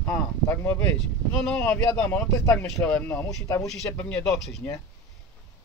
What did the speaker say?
A, tak ma być. No, no, wiadomo, no to jest tak myślałem, no, musi się pewnie doczyć, nie?